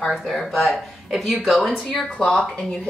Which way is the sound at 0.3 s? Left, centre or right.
Centre.